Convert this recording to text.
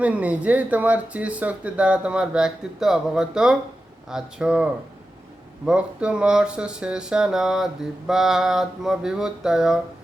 নিজেই তোমার চিৎ শক্তির দ্বারা তোমার ব্যক্তিত্ব অবগত আছো। বক্তু মহর্ষ শেষান দিব্যাত্মবিভূতয়।